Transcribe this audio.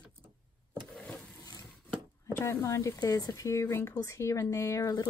I don't mind if there's a few wrinkles here and there, a little